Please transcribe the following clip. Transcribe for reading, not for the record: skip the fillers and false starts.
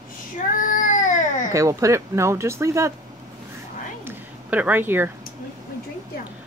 Sure. Okay, we'll put it, no, just leave that. Fine. Put it right here. My drink down.